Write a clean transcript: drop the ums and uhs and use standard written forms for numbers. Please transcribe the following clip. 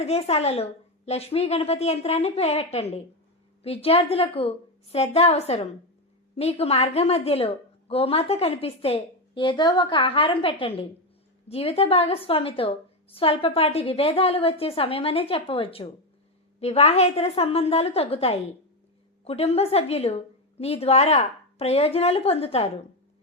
ప్రదేశాలలో లక్ష్మీ గణపతి యంత్రాన్ని పెట్టండి. విద్యార్థులకు శ్రద్ధ అవసరం. మీకు మార్గ మధ్యలో గోమాత కనిపిస్తే ఏదో ఒక ఆహారం పెట్టండి. జీవిత భాగస్వామితో స్వల్పపాటి విభేదాలు వచ్చే సమయమనే చెప్పవచ్చు. వివాహేతర సంబంధాలు తగ్గుతాయి. కుటుంబ సభ్యులు మీ ద్వారా ప్రయోజనాలు పొందుతారు.